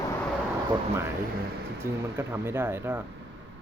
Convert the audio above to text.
กฎหมายนะจริงๆมันก็ทำไม่ได้ถ้า